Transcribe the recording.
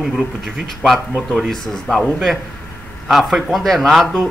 Um grupo de 24 motoristas da Uber foi condenado.